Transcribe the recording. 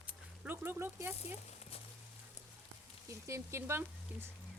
Look, look, look, yes. กินจิ้มกินเบิ้งกิน.